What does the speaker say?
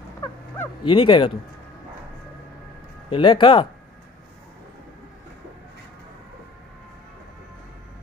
ये नहीं कहेगा तू? ले खा।